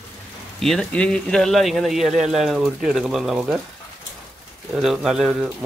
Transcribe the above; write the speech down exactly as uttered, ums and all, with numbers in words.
ഇത് ഈ ഇതെല്ലാം ഇങ്ങനെ ഈ ഇലയെല്ലാം ഇങ്ങനെ ഉരുട്ടിയെടുക്കുമ്പോൾ നമുക്ക് ഒരു നല്ലൊരു.